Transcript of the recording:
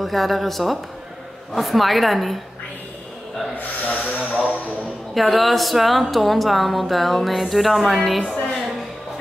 Ga daar eens op. Of mag dat niet? Ja, dat is wel een toonzaalmodel. Nee, doe dat maar niet.